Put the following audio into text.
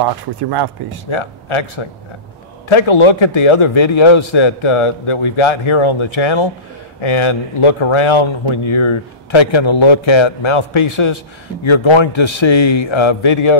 Box with your mouthpiece. Yeah, excellent. Take a look at the other videos that we've got here on the channel and look around when you're taking a look at mouthpieces. You're going to see videos.